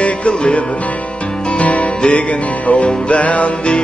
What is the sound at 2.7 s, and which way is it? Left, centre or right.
Mantra, left.